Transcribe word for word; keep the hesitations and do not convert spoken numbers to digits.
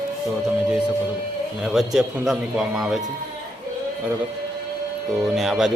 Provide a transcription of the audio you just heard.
તો તમે જોઈ શકો છો, ને વચ્ચે ફૂંદા મૂકવામાં આવે છે, બરાબર. તો ને આ બાજુ.